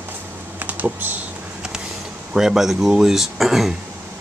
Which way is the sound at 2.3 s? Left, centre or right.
Centre.